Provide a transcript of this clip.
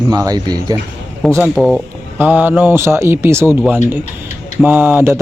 Mga kaibigan. Kung saan po, ano, sa episode 1, madada